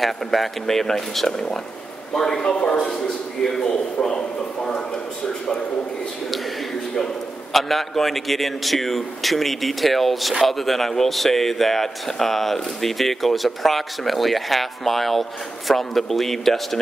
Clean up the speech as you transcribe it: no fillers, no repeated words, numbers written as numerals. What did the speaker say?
Happened back in May of 1971. Marty, how far was this vehicle from the farm that was searched by the cold case unit a few years ago? I'm not going to get into too many details other than I will say that the vehicle is approximately a half mile from the believed destination.